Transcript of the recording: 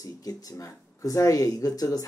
수 있겠지만 그 사이에 이것저것.